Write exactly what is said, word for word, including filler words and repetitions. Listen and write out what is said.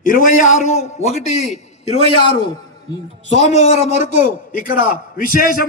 ఇరవై ఆరు ఒకటి ఇరవై ఆరు సోమవారం వరకు ఇక్కడ విశేష.